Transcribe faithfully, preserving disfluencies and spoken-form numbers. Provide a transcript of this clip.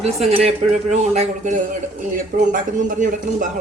Noodles അങ്ങനെ എപ്പോഴും എപ്പോഴും ഉണ്ടാക്കി കൊടുക്കരുത്. എപ്പോഴും ഉണ്ടാക്കുന്നു പറഞ്ഞ് ഇവിടെ കിടന്ന് ബഹളം.